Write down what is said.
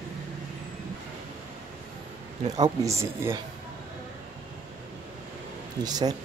Ốc bị dị. Reset.